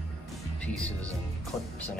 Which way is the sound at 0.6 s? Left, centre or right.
Centre.